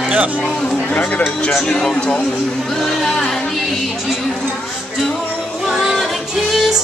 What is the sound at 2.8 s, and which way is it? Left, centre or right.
Music, centre.